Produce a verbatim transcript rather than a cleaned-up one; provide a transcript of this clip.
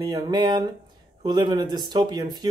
A young man who live in a dystopian future.